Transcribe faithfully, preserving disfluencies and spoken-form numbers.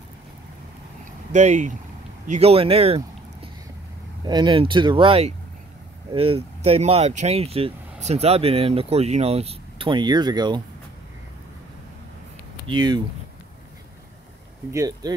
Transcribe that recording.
They, you go in there, and then to the right, uh, they might have changed it since I've been in. Of course, you know, it's twenty years ago. You get there.